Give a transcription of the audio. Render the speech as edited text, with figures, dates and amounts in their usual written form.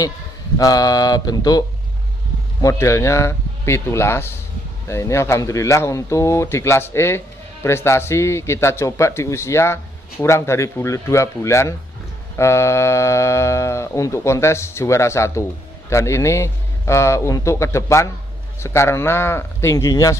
Bentuk modelnya pitulas. Nah, ini alhamdulillah untuk di kelas E prestasi kita coba di usia kurang dari 2 bulan untuk kontes juara 1. Dan ini untuk ke depan karena tingginya